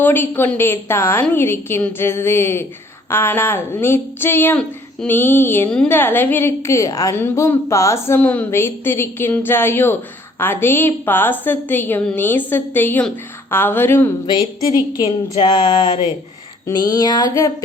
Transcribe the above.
ஓடிக்கொண்டே தான் இருக்கின்றது. ஆனால் நிச்சயம் நீ எந்த அளவிற்கு அன்பும் பாசமும் வைத்திருக்கின்றாயோ அதே பாசத்தையும் நேசத்தையும் அவரும் வைத்திருக்கின்றார். நீயாக.